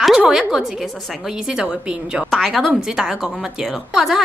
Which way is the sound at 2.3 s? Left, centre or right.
Centre.